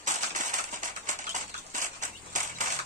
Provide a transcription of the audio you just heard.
(no speech)